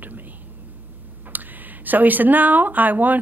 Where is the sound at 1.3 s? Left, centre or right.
Right.